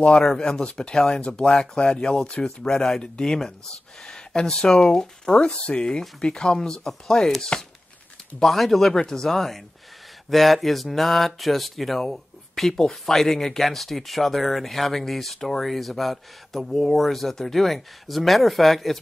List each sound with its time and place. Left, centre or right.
0.0 s speech: centre